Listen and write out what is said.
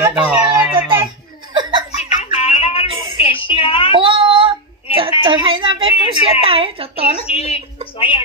Ua, txawm hais no peb poob siab tas tsov tom na.